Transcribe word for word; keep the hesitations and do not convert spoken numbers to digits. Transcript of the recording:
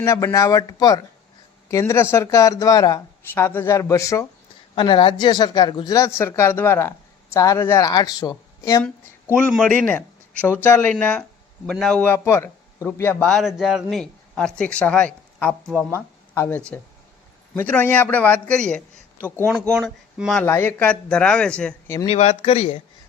ના બનાવટ પર કેન્દ્ર સરકાર દ્વારા સાત હજાર બસો અને રાજ્ય સરકાર, ગુજરાત સરકાર દ્વારા ચાર હજાર આઠસો, એમ કુલ મળીને શૌચાલયના બનાવવા પર રૂપિયા બાર હજારની આર્થિક સહાય આપવામાં આવે છે. મિત્રો, અહીંયા આપણે વાત કરીએ તો કોણ કોણમાં લાયકાત ધરાવે છે એમની વાત કરીએ.